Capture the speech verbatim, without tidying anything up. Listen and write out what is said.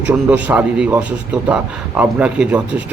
প্রচণ্ড শারীরিক অসুস্থতা আপনাকে যথেষ্ট।